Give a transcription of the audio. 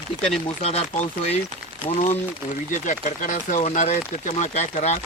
ठिकाणी मुसळधार पाऊस होईल, म्हणून विजेच्या कडकडासह होणार आहे. त्याच्यामुळे काय करा.